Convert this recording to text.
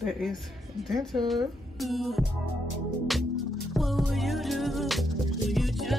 That is dental. What will you do?